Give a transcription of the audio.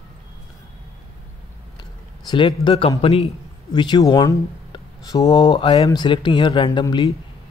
Select the company which you want. So I am selecting here randomly.